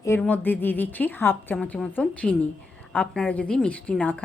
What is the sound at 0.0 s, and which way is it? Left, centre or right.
A woman's voice, centre.